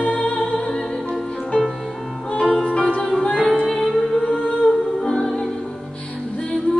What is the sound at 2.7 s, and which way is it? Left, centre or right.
Music, left.